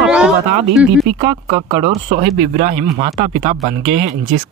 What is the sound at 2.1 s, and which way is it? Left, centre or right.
Speech, right.